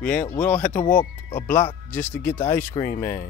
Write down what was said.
We don't have to walk a block just to get the ice cream man.